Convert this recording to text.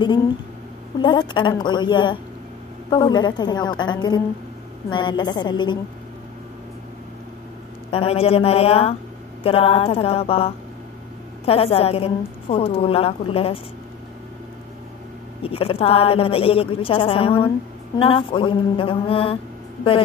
2 ቀን ቆየ። በሁለተኛው ቀን ግን መለሰልኝ። በመጀመሪያ ግራ ተጋባ። ከዛ ግን ፎቶ ላኩለት። ይቅርታ ለመጠየቅ ብቻ ሳይሆን ናፍቆኝም እንደሆነ።